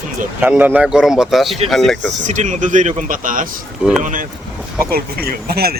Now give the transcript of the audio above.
ঠান্ডা না গরম বাতাস, ফাইন লাগতেছে। সিটির মধ্যে যে এরকম বাতাস, এটা মানে অকল্পনীয় বাংলাদেশ।